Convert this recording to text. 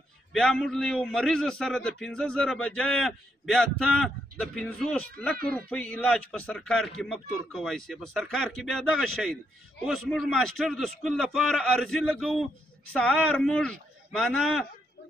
بیا موږ له یو مریض سره د 5000 بجایه بیا ته د 50 لکه روپۍ علاج په سرکار کې مفت ورکوای سي. په سرکار کې بیا دغه شی دی. اوس موږ ماسټر د سکول لپاره عرضي لګوو، سهار موږ معنا.